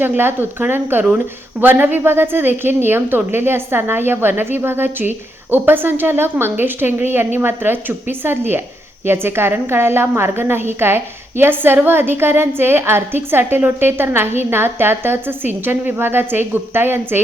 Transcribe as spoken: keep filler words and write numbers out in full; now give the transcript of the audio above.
जंगलात उत्खनन करून वनविभागाचे देखील नियम तोडलेले असताना या वनविभागाची उपसंचालक मंगेश ठेंगडी यांनी मात्र चुप्पी साधली आहे. याचे कारण कळायला मार्ग नाही काय? या सर्व अधिकाऱ्यांचे आर्थिक साटेलोटे तर नाही ना? त्यातच सिंचन विभागाचे गुप्ता यांचे.